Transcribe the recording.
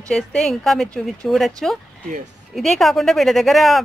చేస్తే ఇంకా మీరు చూడొచ్చు. ఇదే కాకుండా వీళ్ళ దగ్గర.